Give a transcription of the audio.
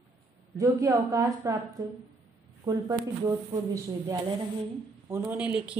जो कि अवकाश प्राप्त कुलपति जोधपुर विश्वविद्यालय रहे हैं, उन्होंने लिखी।